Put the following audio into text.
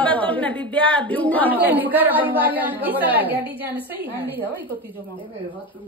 तुमने भी ब्याह ब्यू उनके भी घर बनवा के। किसा लग गया डिजाइन सही है? एंडी है भाई कोती जो मां।